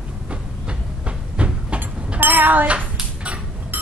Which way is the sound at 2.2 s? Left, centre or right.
Right.